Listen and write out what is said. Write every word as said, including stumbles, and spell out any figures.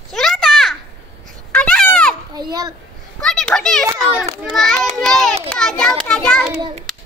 Shirota. Adel. Koti koti. Kajal kajal.